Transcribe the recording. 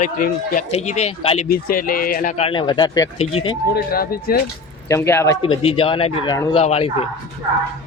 Train pack થઈ ગઈ છે. કાલે બીજ છે એટલે એના કારણે વધારે પેક થઈ ગઈ છે. થોડી ટ્રાફિક છે. કેમ કે આ વસ્તી બધી જવાના રણુજા વાળી છે.